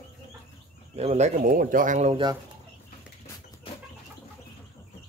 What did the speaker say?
Để mình lấy cái muỗng mình cho ăn luôn cho.